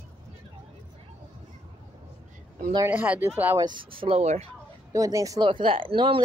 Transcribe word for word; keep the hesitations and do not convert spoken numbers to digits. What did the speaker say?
I'm learning how to do flowers slower, doing things slower, 'cause I normally.